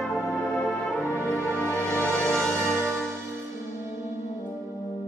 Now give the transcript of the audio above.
(no speech)